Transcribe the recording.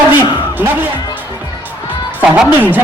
นี่นักเรียน2/1ใช่